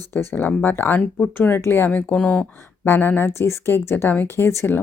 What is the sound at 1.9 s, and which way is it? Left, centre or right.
Speech, left.